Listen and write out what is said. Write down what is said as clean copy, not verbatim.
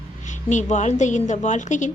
நீ வாழ்ந்த இந்த வாழ்க்கையில்.